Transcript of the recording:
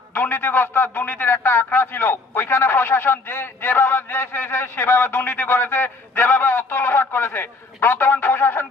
দুর্নীতিগ্রস্ত, দুর্নীতির একটা আখড়া ছিল। ওইখানে প্রশাসন যেভাবে সেভাবে দুর্নীতি করেছে, যেভাবে অর্থ লোপাট করেছে। বর্তমান প্রশাসন।